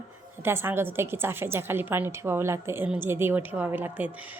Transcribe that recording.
त्या सांगत होत्या की चाफ्याच्या खाली पाणी ठेवावं लागते, म्हणजे देवं ठेवावे लागतात.